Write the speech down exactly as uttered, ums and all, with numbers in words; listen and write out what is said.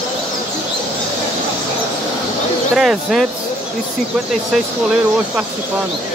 trezentos e cinquenta e seis coleiros hoje participando.